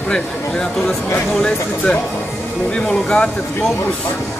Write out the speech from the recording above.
Naprej, glede na to, da smo na dnu lestvice, lovimo Logatec, Globus.